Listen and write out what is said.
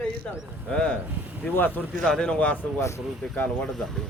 हा, ती वासुर ती झाले ना, वासरू ते कालवाड झाले.